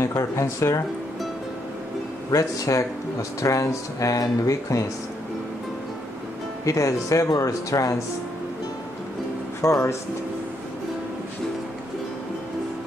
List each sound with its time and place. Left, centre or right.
0.0 s speech: left
2.3 s speech: left
6.6 s speech: left
9.6 s speech: left